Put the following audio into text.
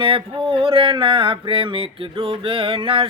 পুরে না, প্রেমিক ডুবে না।